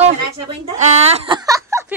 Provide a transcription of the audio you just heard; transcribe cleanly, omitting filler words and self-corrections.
राख्छ बहिनी त।